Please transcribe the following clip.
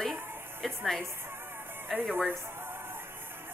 It's nice. I think it works.